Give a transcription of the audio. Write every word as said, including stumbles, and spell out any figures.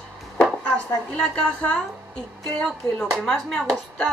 Hasta aquí la caja y creo que lo que más me ha gustado